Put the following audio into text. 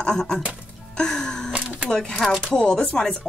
Look how cool. This one is